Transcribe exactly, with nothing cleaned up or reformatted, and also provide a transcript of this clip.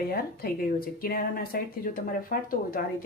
તૈયાર થઈ ગયો છે. કિનારાના સાઈડથી જો તમારે ફાટતો હોય તો આ રીતે.